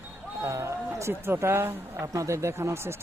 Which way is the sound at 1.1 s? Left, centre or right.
Right.